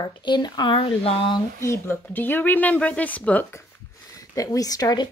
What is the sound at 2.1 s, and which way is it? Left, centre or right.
Speech, left.